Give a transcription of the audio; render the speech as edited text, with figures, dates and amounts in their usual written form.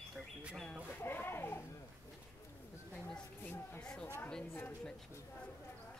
Yeah. The famous King Asok of India was meant to have.